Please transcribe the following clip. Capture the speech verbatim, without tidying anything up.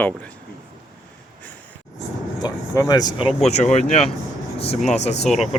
Блядь. Так, конець робочого дня, сімнадцять сорок.